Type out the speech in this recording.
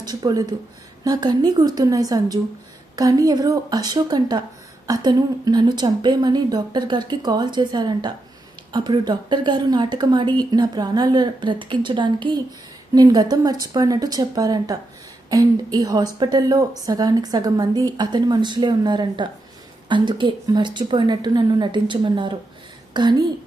మర్చిపోలేదు, నాకన్నీ గుర్తున్నాయి సంజు. కానీ ఎవరో అశోక్ అంట, అతను నన్ను చంపేయమని డాక్టర్ గారికి కాల్ చేశారంట. అప్పుడు డాక్టర్ గారు నాటకమాడి నా ప్రాణాలు బ్రతికించడానికి నేను గతం మర్చిపోయినట్టు చెప్పారంట. అండ్ ఈ హాస్పిటల్లో సగానికి సగం మంది అతని మనుషులే ఉన్నారంట. అందుకే మర్చిపోయినట్టు నన్ను నటించమన్నారు. కానీ